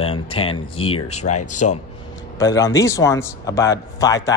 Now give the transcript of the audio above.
Than 10 years, right? So, but on these ones, about 5,000.